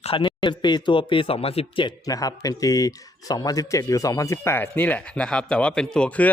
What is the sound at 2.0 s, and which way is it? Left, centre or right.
A man's voice, left.